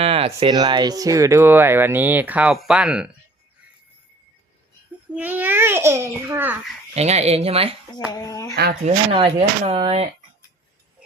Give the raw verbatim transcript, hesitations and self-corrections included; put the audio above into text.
ากเซ็นรายชื่อด้วยวันนี้ข้าวปั้น ง่ายๆเองค่ะ ง่ายๆเองใช่ไหม ใช่แล้ว อ้าวถือให้หน่อยถือให้หน่อย